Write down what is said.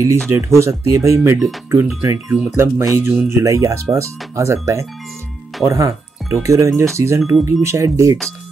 Release date हो सकती है भाई मिड 2022, मतलब मई जून जुलाई के आसपास आ सकता है। और हाँ, Tokyo Revengers season 2 की भी शायद डेट्स।